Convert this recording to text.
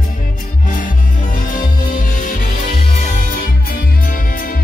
(no speech)